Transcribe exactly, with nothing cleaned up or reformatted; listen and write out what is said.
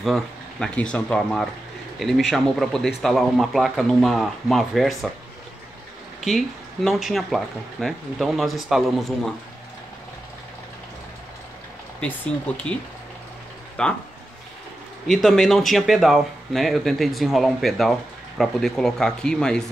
Ivan, aqui em Santo Amaro. Ele me chamou para poder instalar uma placa numa uma Versa que não tinha placa, né? Então nós instalamos uma P cinco aqui, tá? E também não tinha pedal, né? Eu tentei desenrolar um pedal para poder colocar aqui, mas